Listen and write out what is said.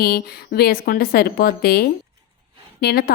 వేసుకుంటే సరిపోద్ది. నేను.